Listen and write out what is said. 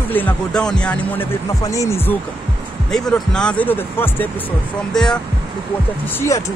Vile ina go down, yani muone vile tunafanya hii mizuka. Na hivyo ndo tunaanza, hii ndio the first episode. From there ni kuwachachishia tu.